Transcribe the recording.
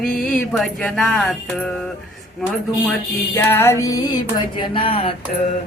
भजनात, मधुमती द्यावी भजनात.